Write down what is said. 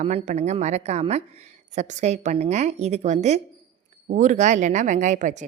Comment பண்ணுங்கள், மறக்காமல் subscribe பண்ணுங்கள். இதுக்கு வந்து ஊறுகாய் இல்லைன்னா வெங்காய பச்சடி.